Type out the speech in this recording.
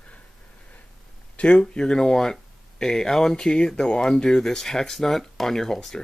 Two, you're going to want a Allen key that will undo this hex nut on your holster.